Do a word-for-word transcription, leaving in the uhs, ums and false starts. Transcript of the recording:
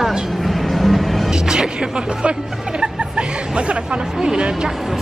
Just checking my phone. Oh my god, I found a phone in a jack.